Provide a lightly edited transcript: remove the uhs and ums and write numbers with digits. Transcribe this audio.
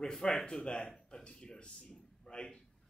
refer to that particular scene, right?